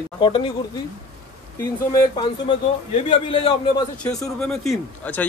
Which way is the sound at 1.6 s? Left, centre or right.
Centre.